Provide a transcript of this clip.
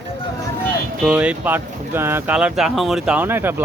তো এই পাট কালার যে আহামরি তাও না, এটা।